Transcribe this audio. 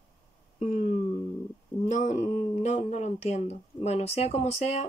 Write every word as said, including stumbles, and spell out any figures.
Mm, no, no, no lo entiendo. Bueno, sea como sea.